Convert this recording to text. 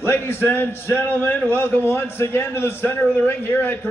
Ladies and gentlemen, welcome once again to the center of the ring here at